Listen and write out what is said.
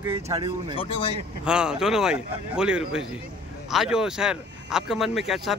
छोटे भाई। हाँ, दोनों भाई। बोलिए रुपेश जी, आज जो सर आपके मन में कैसा?